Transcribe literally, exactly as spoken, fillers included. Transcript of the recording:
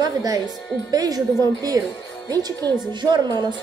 nove e dez, O Beijo do Vampiro. vinte e quinze, Jornal Nacional.